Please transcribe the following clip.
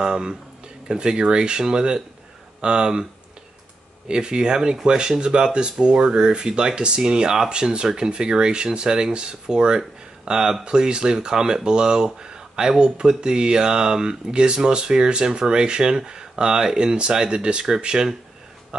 Configuration with it. If you have any questions about this board, or if you'd like to see any options or configuration settings for it, please leave a comment below. I will put the GizmoSphere's information inside the description.